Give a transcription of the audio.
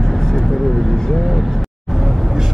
Все коровы лежат.